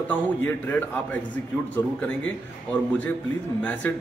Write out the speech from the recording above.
करता हूँ ये ट्रेड आप एग्जीक्यूट जरूर करेंगे और मुझे प्लीज मैसेज।